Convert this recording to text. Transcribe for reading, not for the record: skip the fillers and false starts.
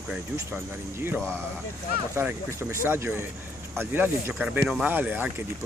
È giusto andare in giro a portare anche questo messaggio e al di là di giocare bene o male, anche di